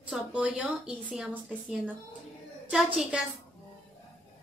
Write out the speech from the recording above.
Su apoyo y sigamos creciendo. Chao, chicas.